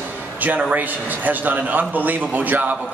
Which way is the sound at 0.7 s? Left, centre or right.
Right.